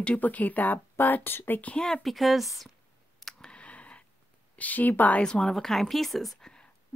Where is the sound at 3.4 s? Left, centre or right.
Left.